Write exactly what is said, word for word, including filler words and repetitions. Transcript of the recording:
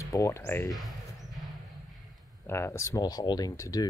Bought a, uh, a small holding to do.